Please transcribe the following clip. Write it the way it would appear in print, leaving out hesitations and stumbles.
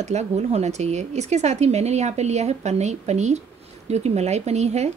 पतला घोल होना चाहिए। इसके साथ ही मैंने यहाँ पे लिया है पनीर, जो कि मलाई पनीर है।